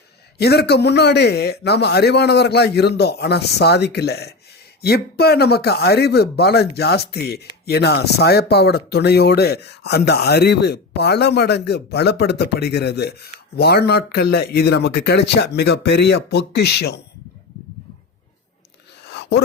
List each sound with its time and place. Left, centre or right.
0.3 s speech: left